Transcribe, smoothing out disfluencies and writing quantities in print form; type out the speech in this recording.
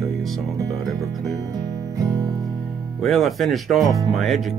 Tell you a song about Everclear. Well, I finished off my education.